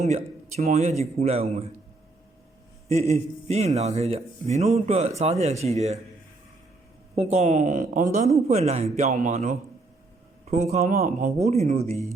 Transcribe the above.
ဗျချင်ပေါင်ရွက်ကြီးခူးလိုက်အောင်မယ်။အေးအေးပြီးရင်လာခဲ့ကြမင်းတို့အတွက်စားစရာရှိတယ်။ဟိုကောင်အောင်တန်းတို့ဖွဲ့လိုက်ရင်ပြောင်းပါနော်။ထိုအခါမှမောင်ဖိုးထင်တို့သည်။